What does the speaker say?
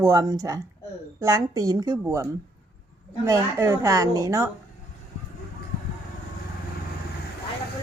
บวมจ้ะ เออ หลังตีนคือบวม แม่ เออ ทางนี้เนาะ ไปแล้ว